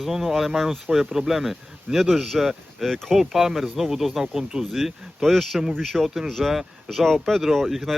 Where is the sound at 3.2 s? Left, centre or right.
Centre.